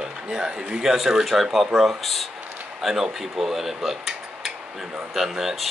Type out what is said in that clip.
Yeah, have you guys ever tried Pop Rocks? I know people that have, like, you know, done that.